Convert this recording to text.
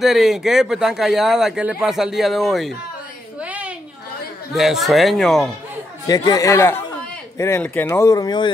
¿Qué? Pues tan callada, ¿qué le pasa el día de hoy? Sueño. De sueño. Si es que miren, el que no durmió.